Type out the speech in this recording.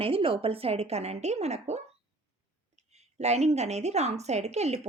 అనేది లోపల సైడ్ కనండి, మనకు లైనింగ్ అనేది రాంగ్ సైడ్కి వెళ్ళిపోతుంది.